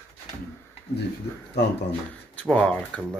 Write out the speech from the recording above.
زيد طنطن. تبارك الله.